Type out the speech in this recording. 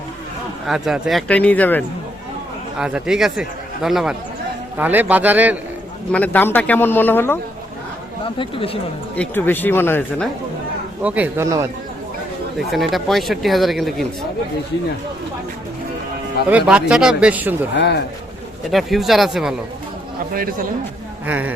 আচ্ছা আচ্ছা, একটাই নিয়ে যাবেন। আচ্ছা ঠিক আছে, ধন্যবাদ। তাহলে বাজারের মানে দামটা কেমন মনে হলো? দামটা একটু বেশি মনে হয়। একটু বেশি মনে হয়েছে না? ওকে, ধন্যবাদ। দেখছেন এটা 65,000 কিন্তু কিনছে। বেশি না, তবে বাচ্চাটা বেশ সুন্দর। হ্যাঁ, এটা ফিউচার আছে ভালো। আপনারা এটা চালান? হ্যাঁ হ্যাঁ।